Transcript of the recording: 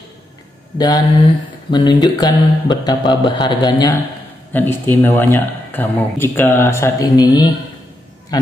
Dan menunjukkan betapa berharganya dan istimewanya kamu. Jika saat ini